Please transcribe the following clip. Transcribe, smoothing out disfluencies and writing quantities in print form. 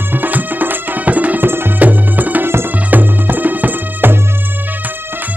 (no speech)